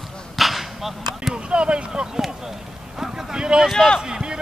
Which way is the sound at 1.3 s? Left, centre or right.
Right.